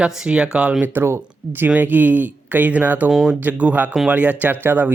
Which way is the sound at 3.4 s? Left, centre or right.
Right.